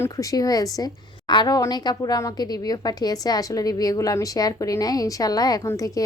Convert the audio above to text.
খুশি হয়েছে। আরও অনেক আপুরা আমাকে রিভিউ পাঠিয়েছে, আসলে রিভিউগুলো আমি শেয়ার করি নাই। ইনশাল্লাহ এখন থেকে।